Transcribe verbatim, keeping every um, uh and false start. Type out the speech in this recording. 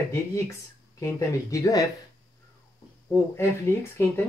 ديال x كينتمي ل D de f و f ل x كينتمي.